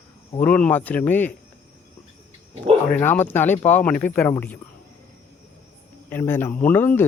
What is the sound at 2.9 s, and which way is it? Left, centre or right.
Speech, centre.